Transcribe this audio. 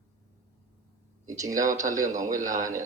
จริงๆแล้วถ้าเรื่องของเวลาเนี่ย